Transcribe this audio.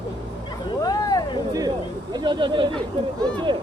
그렇지. 아직, 아직, 아직, 아직. 그렇지.